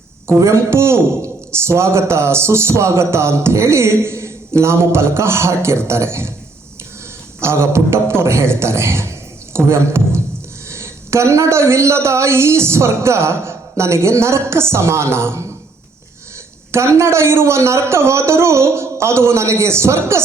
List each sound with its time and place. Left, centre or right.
0.3 s speech: right
7.4 s a man's voice: right
16.7 s speech: right